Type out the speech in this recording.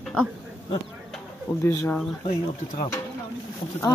Убежала. Hey, op de trap. Op de trap.